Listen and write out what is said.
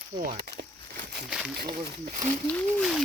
โอ้ย เอาไป